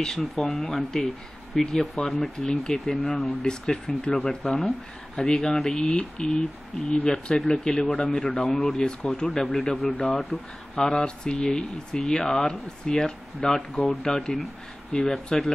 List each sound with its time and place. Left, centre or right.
0.0 s speech: centre
3.4 s speech: centre
8.4 s speech: centre